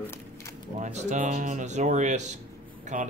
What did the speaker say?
Mind Stone, Azorius.